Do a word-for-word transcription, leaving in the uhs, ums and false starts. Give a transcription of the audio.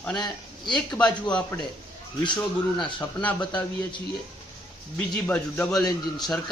અને એક બાજુ આપણે વિશ્વગુરુના સપના બતાવીએ છીએ, બીજી બાજુ ડબલ એન્જિન સરકાર.